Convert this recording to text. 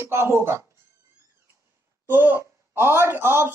चुका होगा। तो आज आप।